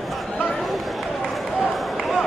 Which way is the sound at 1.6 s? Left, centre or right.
Centre.